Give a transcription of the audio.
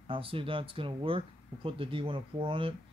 I'll see if that's going to work. We'll put the D104 on it.